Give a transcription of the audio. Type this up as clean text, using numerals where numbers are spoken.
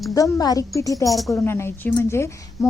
एकदम बारीक पिठी तयार करून आणायची, म्हणजे.